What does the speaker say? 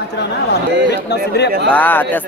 បាទ។